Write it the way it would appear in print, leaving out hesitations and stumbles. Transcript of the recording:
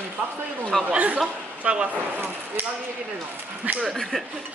박스 이동. 자고 왔어? 자고 왔어. 1박 2일이잖아. 그래.